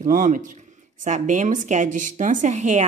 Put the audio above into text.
Quilômetros, sabemos que a distância real